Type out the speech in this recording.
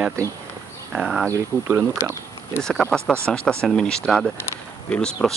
A agricultura no campo. Essa capacitação está sendo ministrada pelos profissionais.